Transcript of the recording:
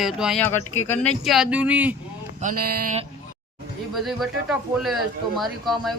તો અહીંયા કટકી કરી નાખી આદુની અને એ બધી બટેટા ફોલે. તો મારી કામ આવ્યું.